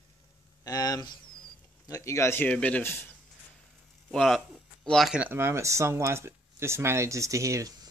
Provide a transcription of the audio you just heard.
Let you guys hear a bit of what I'm liking at the moment, song-wise, but just mainly just to hear.